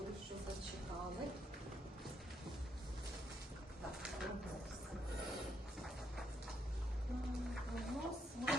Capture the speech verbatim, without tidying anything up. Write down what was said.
Що зачитали. Так, прогноз. Прогноз ми.